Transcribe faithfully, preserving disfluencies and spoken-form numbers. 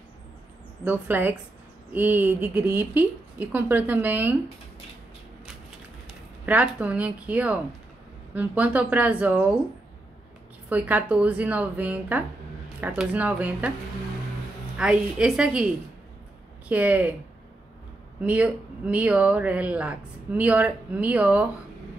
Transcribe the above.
Dorflex e de gripe. E comprou também pra Tony aqui, ó, um pantoprazol, que foi quatorze e noventa, quatorze e noventa. Aí, esse aqui, que é Mio, Miorelax, Mior, Mior.